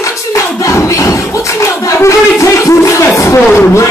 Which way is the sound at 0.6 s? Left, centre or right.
Left.